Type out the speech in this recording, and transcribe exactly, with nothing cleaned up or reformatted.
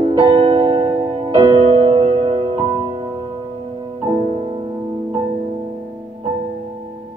(no speech)